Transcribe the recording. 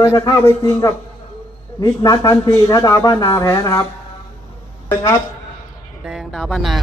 จะเข้าไปจริงกับ นิดนัดทันทีถ้าดาวบ้านนาแพ้นะครับ ครับ แดงดาวบ้านนา